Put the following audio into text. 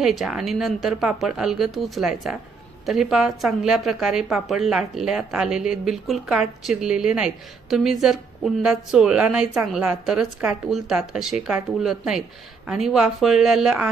घ्यायच्या आणि नंतर पापड अलगद उचलायचा. तर हे पहा, चांगल्या प्रकारे पापड लाटण्यात आलेले आहेत, बिलकुल काठ चिरलेले नाहीत. तुम्ही जर उंडा चोळला नाही चांगला तरच काठ उलतात, असे काठ उलत नाहीत. आणि वाफळलेलं.